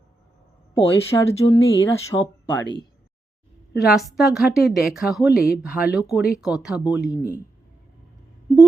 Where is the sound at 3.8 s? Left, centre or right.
Centre.